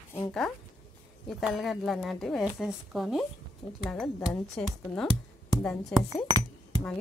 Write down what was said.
ఇంకా ఈ తెల్లగడ్డలు అనేటివి వేసేసుకొని ఇట్లాగా దంచేసుకుందాం. దంచేసి మళ్ళీ.